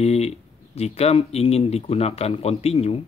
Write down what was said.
Jika ingin digunakan continue,